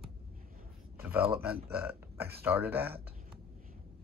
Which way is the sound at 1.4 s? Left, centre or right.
Centre.